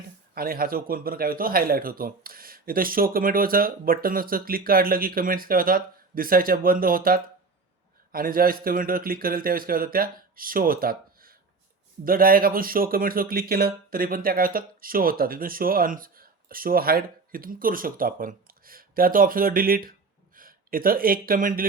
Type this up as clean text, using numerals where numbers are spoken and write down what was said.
आणि हा चौकोन पण काय होतो? हायलाईट होतो. इथं शो कमेंटवरचं बटनचं क्लिक काढलं की कमेंट्स काय होतात? दिसायच्या बंद होतात आणि ज्यावेळेस कमेंटवर क्लिक करेल त्यावेळेस काय होतात? त्या शो होतात. जर डायरेक्ट आपण शो कमेंट्सवर क्लिक केलं तरी पण त्या काय होतात? शो होतात. इथून शो अन शो हाईड इथून करू शकतो आपण. त्यात ऑप्शन डिलीट. इथं एक कमेंट डिलीट.